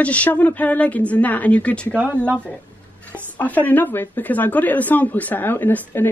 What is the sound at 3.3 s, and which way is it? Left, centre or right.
Speech, left.